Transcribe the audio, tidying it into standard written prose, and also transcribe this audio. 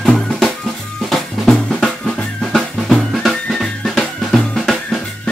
(no speech)